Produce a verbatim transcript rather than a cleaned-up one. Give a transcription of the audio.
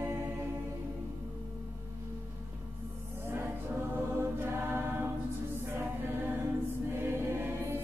Settle down to seconds, minutes.